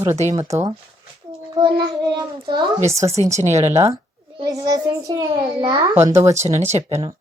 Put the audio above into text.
హృదయముతో పూర్ణ హృదయంతో విశ్వసించిన యెడల విశ్వసించిన యెడల పొందవచ్చునని చెప్పెను.